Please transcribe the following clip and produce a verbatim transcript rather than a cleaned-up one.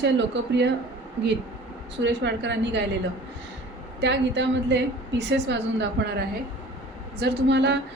लोकप्रिय गीत सुरेश वाडकरांनी गायलेलं, त्या गीतामधले पीसेस वाजवून दाखवणार आहे. जर तुम्हाला.